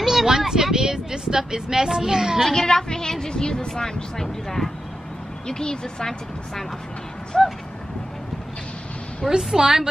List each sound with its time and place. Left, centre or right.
0.0 s speech: centre
2.4 s a child's voice: centre
2.7 s speech: left
5.5 s speech: left
7.3 s a child's voice: centre
9.4 s speech: centre